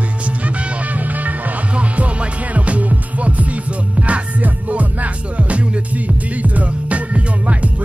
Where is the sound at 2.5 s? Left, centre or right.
Right.